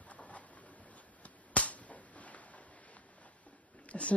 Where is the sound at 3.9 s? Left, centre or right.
Left.